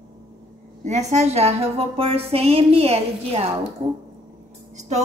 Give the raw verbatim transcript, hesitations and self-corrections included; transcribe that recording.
Nessa jarra eu vou pôr cem mililitros de álcool. Estou